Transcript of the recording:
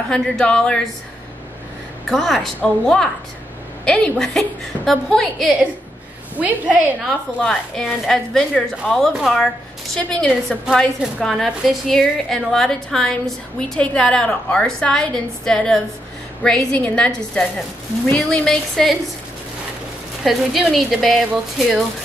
$100. Gosh, a lot. Anyway, the point is we pay an awful lot, and as vendors, all of our shipping and supplies have gone up this year, and a lot of times we take that out of our side instead of raising, and that just doesn't really make sense because we do need to be able to